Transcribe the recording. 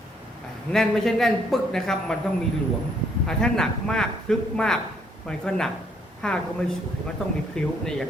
แน่นไม่ใช่แน่นปึ๊กนะครับ มันต้องมีหลวมถ้าหนักมากทึบมาก มันก็หนักผ้าก็ไม่สวยมันต้องมีพลิ้วเนี่ยอย่าง